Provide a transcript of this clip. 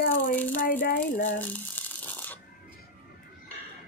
Gawing may dahilan.